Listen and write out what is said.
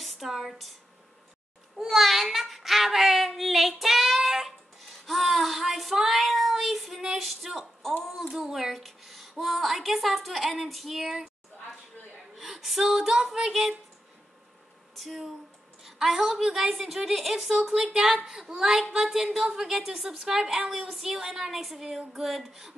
Start. 1 hour later. I finally finished all the work. Well, I guess I have to end it here. So don't forget to... I hope you guys enjoyed it. If so, click that like button. Don't forget to subscribe, and we will see you in our next video. Good.